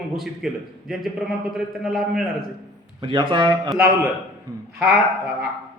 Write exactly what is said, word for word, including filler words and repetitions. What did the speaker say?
घोषित केलं, ज्यांचे प्रमाणपत्र आहेत त्यांना लाभ मिळणारच आहे. म्हणजे याचा लावलं हा.